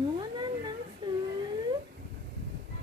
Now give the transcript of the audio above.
นั่นหนังสือ